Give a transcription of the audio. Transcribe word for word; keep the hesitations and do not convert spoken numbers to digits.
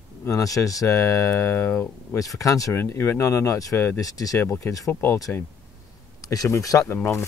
And I says, uh, well, it's for cancer. And he went, no, no, no, it's for this disabled kids football team. He said, we've sat them round the